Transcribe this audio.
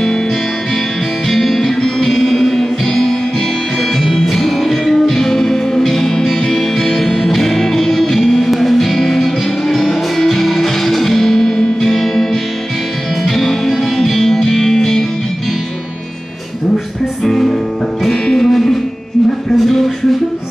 Дождь бросает потоки воды на продрогшую.